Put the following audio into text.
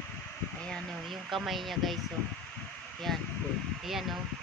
Ayan oh, yung kamay niya guys oh. Ayan. Ayan oh.